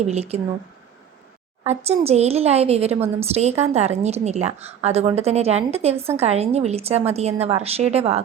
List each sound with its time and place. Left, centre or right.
0.1 s a woman's voice: right
1.6 s a woman's voice: right